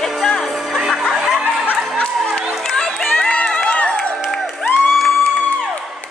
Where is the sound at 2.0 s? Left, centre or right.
Left.